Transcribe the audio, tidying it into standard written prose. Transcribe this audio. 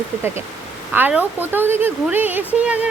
থাকে। আর ও কোথাও থেকে ঘুরে এসেই আগে।